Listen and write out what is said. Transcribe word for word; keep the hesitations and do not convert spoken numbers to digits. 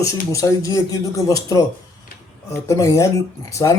શ્રી ગુસાઈજીએ કીધું કે વસ્ત્ર તમે અહીંયા જ સ્નાન.